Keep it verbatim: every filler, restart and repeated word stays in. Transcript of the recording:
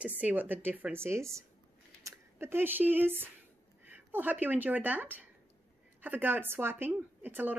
to see what the difference is. But there she is. Well, I hope you enjoyed that. Have a go at swiping. It's a lot